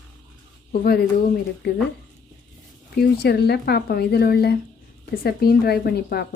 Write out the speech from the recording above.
ஒவ்வொரு இதுவும் இருக்குது. ஃப்யூச்சரில் பார்ப்போம், இதில் உள்ள ரெசிபியும் ட்ரை பண்ணி பார்ப்போம்.